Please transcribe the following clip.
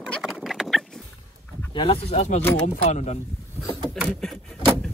Ja, lass uns erstmal so rumfahren und dann.